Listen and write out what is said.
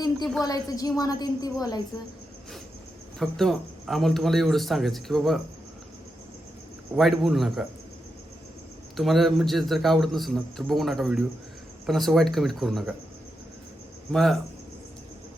येईन ते बोलायचं, जी मनात येईन ते बोलायचं. फक्त आम्हाला तुम्हाला एवढंच सांगायचं की बाबा, वाईट बोलू नका. तुम्हाला म्हणजे जर का आवडत नसेल ना, तर बघू नका व्हिडिओ, पण असं वाईट कमेंट करू नका. मग.